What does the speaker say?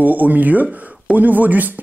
Au milieu. Au niveau du,